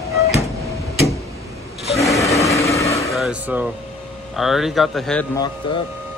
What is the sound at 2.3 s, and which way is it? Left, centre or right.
Vehicle, centre.